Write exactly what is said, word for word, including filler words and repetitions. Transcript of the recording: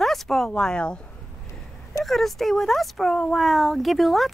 Us for a while. They're gonna stay with us for a while and give you lots.